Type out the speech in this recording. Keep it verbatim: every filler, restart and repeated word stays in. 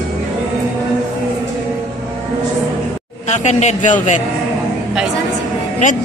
Akin red velvet. Ay, red.